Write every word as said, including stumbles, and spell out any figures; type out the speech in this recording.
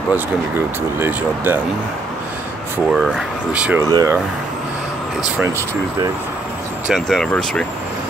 I was going to go to Les Jardins for the show there. It's French Tuesday, tenth anniversary.